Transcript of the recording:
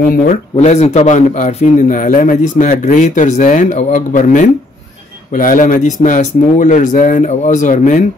Homework. ولازم طبعا نبقى عارفين ان العلامة دي اسمها greater than أو أكبر من، والعلامة دي اسمها smaller than أو أصغر من.